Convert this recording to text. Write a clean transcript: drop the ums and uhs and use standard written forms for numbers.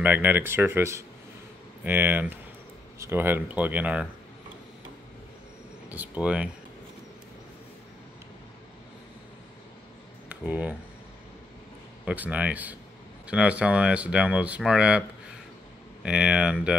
Magnetic surface, and let's go ahead and plug in our display. Cool. Looks nice. So now it's telling us to download the SmartApp, and